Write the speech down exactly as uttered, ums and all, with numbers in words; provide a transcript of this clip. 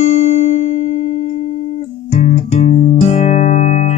(no speech)